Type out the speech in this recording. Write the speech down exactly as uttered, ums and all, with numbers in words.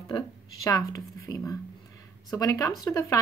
The shaft of the femur. So when it comes to the fracture